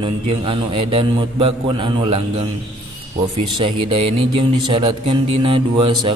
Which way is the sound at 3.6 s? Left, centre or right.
Centre.